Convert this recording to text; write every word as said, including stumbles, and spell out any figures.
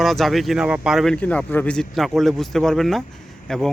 যাবে কিনা বা পারবেন কিনা আপনারা ভিজিট না করলে বুঝতে পারবেন না। এবং।